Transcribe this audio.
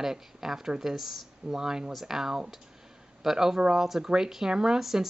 After this line was out. But overall, it's a great camera. Since